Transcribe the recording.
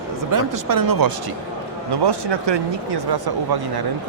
Zebrałem też parę nowości. Nowości, na które nikt nie zwraca uwagi na rynku.